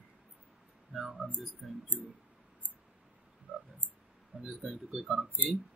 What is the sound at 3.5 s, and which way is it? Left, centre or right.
Frog, right.